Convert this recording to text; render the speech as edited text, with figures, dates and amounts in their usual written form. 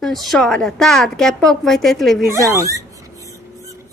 Não chora, tá? Daqui a pouco vai ter televisão.